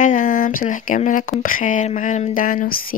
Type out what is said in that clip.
سلام، ان شاء الله كامل راكم بخير مع رمضان aussi.